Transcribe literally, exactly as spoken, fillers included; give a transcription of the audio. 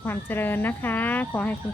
ความเจริญนะคะ ขอให้คุณ